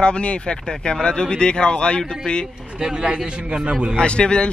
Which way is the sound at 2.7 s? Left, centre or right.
Right.